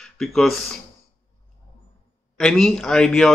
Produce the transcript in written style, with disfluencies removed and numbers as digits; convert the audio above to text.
Because any idea